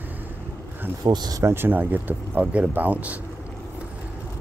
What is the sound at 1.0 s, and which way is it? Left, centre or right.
Speech, right.